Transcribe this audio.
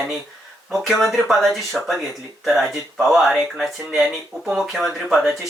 यांनी मुख्यमंत्री पदाची शपथ घेतली, तर अजित पवार, एकनाथ शिंदे यांनी उपमुख्यमंत्री पदाची.